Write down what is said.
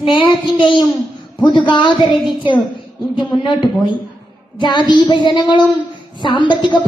സ്നേഹത്തിന്റെയും പുതുഗാഥ രചിച്ച് ഇന്ത്യ മുന്നോട്ട് പോയി. ജാതി വിഭജനങ്ങളും സാമ്പത്തിക